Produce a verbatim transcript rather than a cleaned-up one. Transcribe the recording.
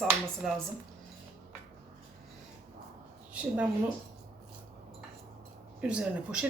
Alması lazım. Şimdi ben bunu üzerine poşet.